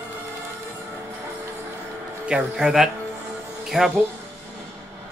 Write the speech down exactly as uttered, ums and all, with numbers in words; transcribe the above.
Gotta repair that catapult.